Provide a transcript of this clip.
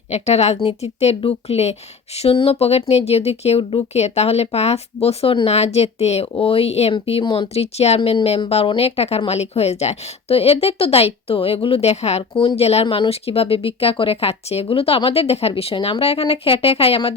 একটা রাজনীতিতে ঢুকলে শূন্য পকেট নিয়ে যদি কেউ ঢুকে, তাহলে 5 বছর না যেতে ওই এমপি, মন্ত্রী, চেয়ারম্যান, মেম্বার অনেক টাকার মালিক হয়ে যায়। তো এদের তো দায়িত্ব এগুলো দেখার, কোন জেলার মানুষ কিভাবে ভিক্ষা করে খাচ্ছে, এগুলো তো আমাদের দেখার বিষয় না। আমরা এখানে খেটে খাই, আমাদের।